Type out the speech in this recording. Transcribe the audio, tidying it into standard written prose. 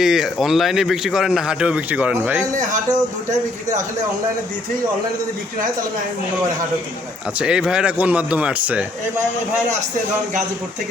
অনলাইনে বিক্রি করেন না হাটেও বিক্রি করেন ভাই? অনলাইনে হাটেও দুটাই বিক্রি করে। আসলে অনলাইনে দিতেই, অনলাইনে যদি বিক্রি হয় তাহলে আমি মঙ্গলবার হাটেও কিনি ভাই। আচ্ছা, এই ভাইরা কোন মাধ্যমে আসছে? এই ভাইরা আসছে ধরেন গাজীপুর থেকে।